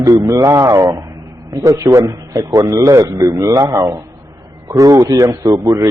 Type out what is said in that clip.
ดื่มเหล้า มันก็ชวนให้คนเลิกดื่มเหล้า ครูที่ยังสูบบุหร